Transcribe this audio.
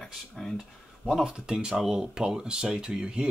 And one of the things I will say to you here.